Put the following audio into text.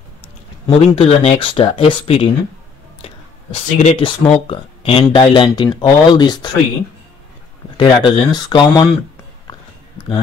Moving to the next, aspirin, cigarette smoke and dilantin, all these three teratogens common.